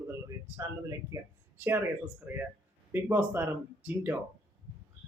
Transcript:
കൂടുതൽ channel like ചെയ്യുക, share ചെയ്യുക, സബ്സ്ക്രൈബ് ചെയ്യുക. ബിഗ് ബോസ് താരം ജിന്റോ.